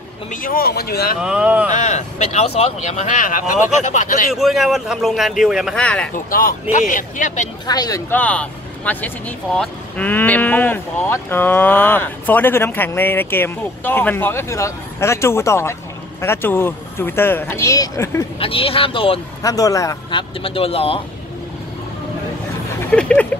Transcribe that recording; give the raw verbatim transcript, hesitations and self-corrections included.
มันมียี่ห้อของมันอยู่นะ อ๋อ อ่าเป็น outsource ของยามาฮ่าครับ อ๋อก็ ก็เหมือนกระบะนั่นแหละ ก็คือพูดง่ายๆว่าทำโรงงานเดียวยามาฮ่าแหละ ถูกต้อง นี่ ถ้าเปรียบเทียบเป็นค่ายอื่นก็มาเชสซินี่ฟอร์ส Brembo Force อ๋อ Frost นี่คือน้ำแข็งในในเกม ถูกต้อง ที่มัน ฟอร์สก็คือเรา แล้วก็จูต่อ แล้วก็จูจูปิเตอร์ อันนี้ อันนี้ห้ามโดน ห้ามโดนอะไรอ่ะ ครับเดี๋ยวมันโดนล้อ